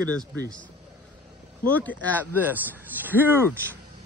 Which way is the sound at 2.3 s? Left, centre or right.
Centre.